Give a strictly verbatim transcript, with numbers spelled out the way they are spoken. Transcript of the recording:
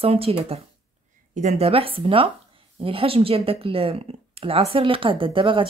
سنتيلتر. إذا دابا حسبنا يعني الحجم ديال داك العصير اللي قادت. دابا غادي.